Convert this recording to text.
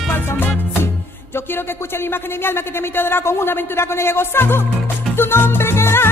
Falso amor, sí. Yo quiero que escuche la imagen de mi alma que te adora con una aventura con ella gozado. Tu nombre quedará.